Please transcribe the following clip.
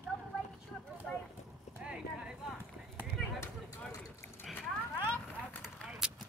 Double leg, triple leg. Hey,